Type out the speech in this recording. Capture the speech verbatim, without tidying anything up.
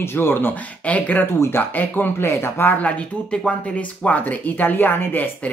Giorno, è gratuita, è completa, parla di tutte quante le squadre italiane ed estere.